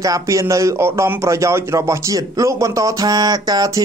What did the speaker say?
ការពារនៅឧត្តមប្រយោជន៍របស់ជាតិ។ លោកបន្តថា ការធា